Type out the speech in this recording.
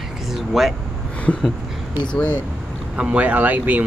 Because it's wet. He's wet. I'm wet. I like being